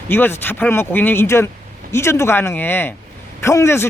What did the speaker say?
이거 차 팔면 고객님 이전도 가능해. 평생.